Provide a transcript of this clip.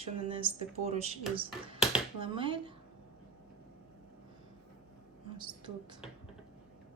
Якщо нанести поруч із ламель, ось тут.